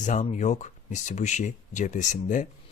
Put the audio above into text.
Zam yok Mitsubishi cephesinde.